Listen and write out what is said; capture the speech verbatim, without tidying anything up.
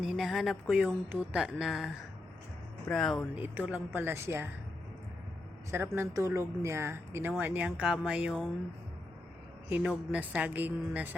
Hinahanap ko yung tuta na brown. Ito lang pala siya. Sarap ng tulog niya. Ginawa niyang kama yung hinog na saging na.